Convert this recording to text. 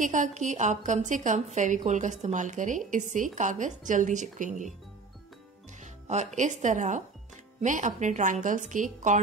कि आप कम से कम फेविकोल का इस्तेमाल करें, इससे कागज़ जल्दी चिपकेंगे। और इस तरह मैं अपने ट्रायंगल्स के कॉर्नर।